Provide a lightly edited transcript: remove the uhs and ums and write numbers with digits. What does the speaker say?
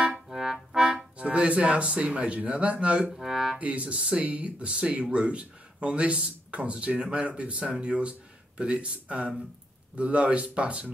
So there's our C major. Now that note is a C, the C root. On this concertina, it may not be the same on yours, but it's the lowest button.